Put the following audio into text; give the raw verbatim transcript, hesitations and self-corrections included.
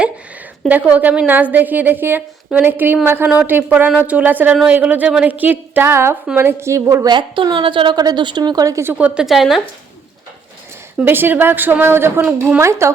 দেখো ওকে আমি নাচ দেখিয়ে দেখিয়ে মানে ক্রিম মাখানো, টিপ পরানো, চুল আঁচড়ানো, এগুলো যে মানে কি টাফ, মানে কি বলবো, এত নড়াচড়া করে, দুষ্টুমি করে, কিছু করতে চায় না। বেশিরভাগ সময় ও যখন ঘুমায় তখন।